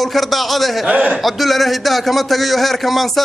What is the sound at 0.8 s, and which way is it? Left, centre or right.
Speech, right.